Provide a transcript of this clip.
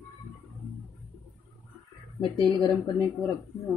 मैं तेल गरम करने को रखती हूँ।